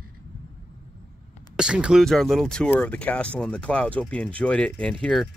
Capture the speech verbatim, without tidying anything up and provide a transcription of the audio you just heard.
This concludes our little tour of the Castle in the Clouds. Hope you enjoyed it. And here